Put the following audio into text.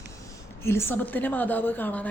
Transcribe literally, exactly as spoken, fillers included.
എലിസബത്തിനെ മാതാവ് കാണാനായിട്ട്.